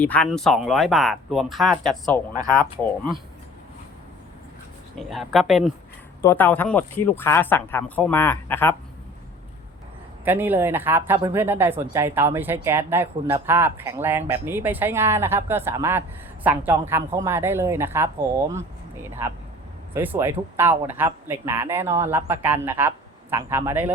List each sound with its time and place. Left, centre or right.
0.0 s speech: centre
4.9 s speech: centre
10.2 s speech: centre